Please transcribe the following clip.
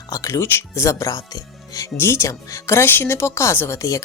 а ключ забрати. Дітям краще не показувати, як